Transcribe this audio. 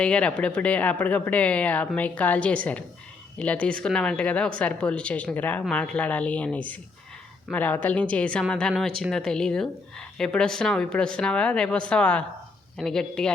గారు అప్పటికప్పుడే ఆ అమ్మాయికి కాల్ చేశారు, ఇలా తీసుకున్నామంట కదా, ఒకసారి పోలీస్ స్టేషన్కి రా మాట్లాడాలి అనేసి. మరి అవతల నుంచి ఏ సమాధానం వచ్చిందో తెలీదు. ఎప్పుడు వస్తున్నావు, ఇప్పుడు వస్తున్నావా, రేపు వస్తావా అని గట్టిగా.